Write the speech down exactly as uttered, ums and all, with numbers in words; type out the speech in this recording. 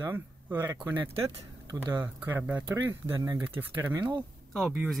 Them reconnected to the car battery, the negative terminal. I'll be using